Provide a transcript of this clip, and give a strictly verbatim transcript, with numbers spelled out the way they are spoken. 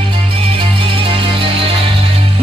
(no speech)